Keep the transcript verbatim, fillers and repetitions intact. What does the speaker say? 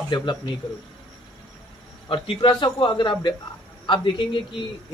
Develop नहीं करोगे। और तिपरासा को अगर आप आप देखेंगे कि।